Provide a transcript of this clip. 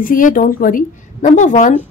Easy है, don't worry. Number 1।